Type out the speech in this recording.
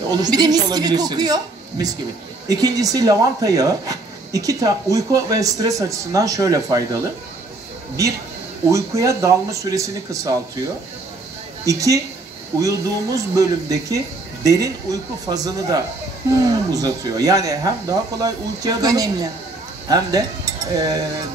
Oluşturmuş Bir de mis gibi olabilirsiniz. kokuyor. Mis gibi. İkincisi lavanta yağı. Uyku ve stres açısından şöyle faydalı. Bir, uykuya dalma süresini kısaltıyor. İki, uyuduğumuz bölümdeki derin uyku fazını da uzatıyor. Yani hem daha kolay uykuya dalıp Önemli. hem de